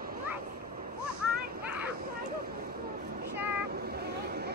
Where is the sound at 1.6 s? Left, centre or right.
Centre.